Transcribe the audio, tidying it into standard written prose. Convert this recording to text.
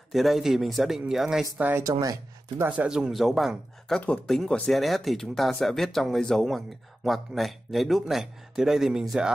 Thì ở đây thì mình sẽ định nghĩa ngay style trong này. Chúng ta sẽ dùng dấu bằng các thuộc tính của CSS thì chúng ta sẽ viết trong cái dấu ngoặc ngoặc này, nháy đúp này. Thì đây thì mình sẽ